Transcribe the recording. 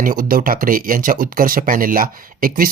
आणि उद्धव ठाकरे यांच्या उत्कर्ष पॅनेलला 21.